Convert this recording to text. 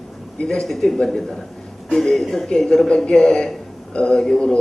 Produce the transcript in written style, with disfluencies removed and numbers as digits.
ಇದೇ ಸ್ಥಿತಿಗೆ ಬಂದಿದ್ದಾರೆ. ಇದರ ಬಗ್ಗೆ ಇವರು.